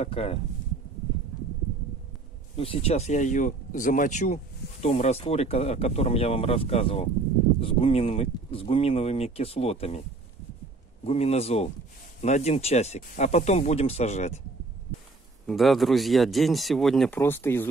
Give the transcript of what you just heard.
Такая. Ну, сейчас я ее замочу в том растворе, о котором я вам рассказывал, с гуминовыми кислотами. Гуминозол. На один часик. А потом будем сажать. Да, друзья, день сегодня просто из.